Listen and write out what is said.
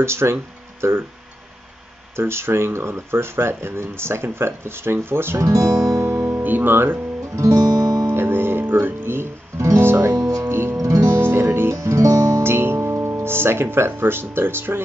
String, third string on the first fret, and then second fret, fifth string, fourth string, E minor, and then, or E, sorry, E, standard E, D, second fret, first and third string.